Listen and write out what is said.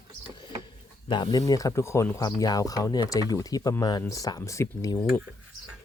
ดาบเล่มนี้ครับทุกคนความยาวเขาเนี่ยจะอยู่ที่ประมาณ 30 นิ้ว